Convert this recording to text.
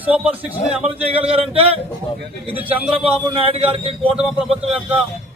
Super 6 ని అమలు చేయగలిగారంటే ఇది చంద్రబాబు నాయుడు గారికి కూటమి ప్రభుత్వం యొక్క.